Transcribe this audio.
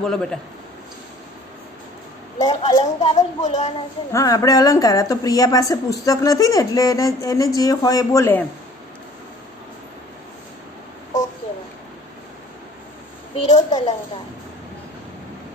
બોલો બેટા. મેમ, અલંકાર જ બોલવાના છે ને? હા, આપણે અલંકાર. આ તો પ્રિયા પાસે પુસ્તક નથી ને, એટલે એને જે હોય એ બોલે એમ. ઓકે મેમ, વિરોધ અલંકાર.